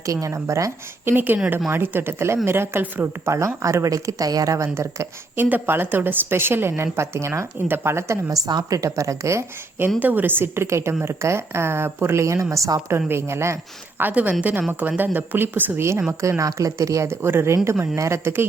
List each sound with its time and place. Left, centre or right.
0.0 s speech: right
1.0 s a woman's voice: right
3.2 s speech: right
5.4 s a woman's voice: right
10.0 s a woman's voice: right
13.1 s a woman's voice: right
14.0 s a woman's voice: right
15.8 s a woman's voice: right
16.4 s speech: right
17.1 s a woman's voice: right